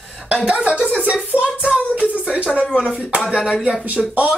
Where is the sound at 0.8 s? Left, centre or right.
Right.